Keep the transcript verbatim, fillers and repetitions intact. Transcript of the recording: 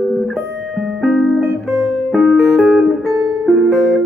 (no speech)